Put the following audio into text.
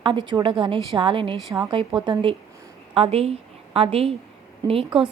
అది చూడగానే శాలిని షాక్ అయిపోతుంది. అది అది నీకోసం.